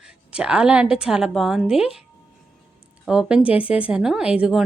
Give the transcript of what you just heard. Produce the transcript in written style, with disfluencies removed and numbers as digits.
చాలా అంటే చాలా బాగుంది. ఓపెన్ చేసేసాను. ఇదిగో.